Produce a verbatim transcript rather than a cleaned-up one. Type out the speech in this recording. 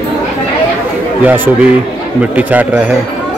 यासु भी मिट्टी चाट रहा है।